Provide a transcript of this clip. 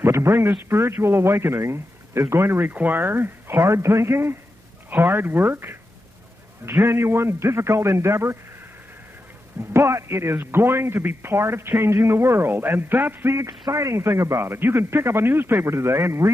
But to bring this spiritual awakening is going to require hard thinking, hard work, genuine, difficult endeavor, but it is going to be part of changing the world. And that's the exciting thing about it. You can pick up a newspaper today and read.